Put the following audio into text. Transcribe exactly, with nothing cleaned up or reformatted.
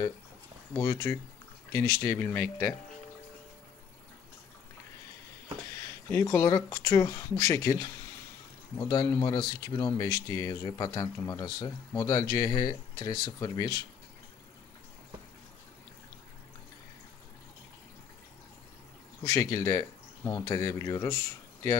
Boyutu genişleyebilmekte. İlk olarak kutu bu şekil. Model numarası iki bin on beş diye yazıyor. Patent numarası. Model C H sıfır bir. Bu şekilde monte edebiliyoruz. Diğer